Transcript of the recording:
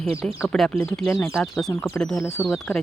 हे ते कपडे आपले धुतलेले नाहीत, आजपासून कपडे धुवायला सुरुवात करायची.